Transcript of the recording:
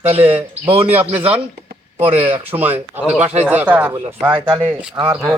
তাহলে বউ নিয়ে আপনি যান, পরে এক সময় আপনি বাসায় যা কথা বলে আসবেন। ভাই তাহলে আমার বউ।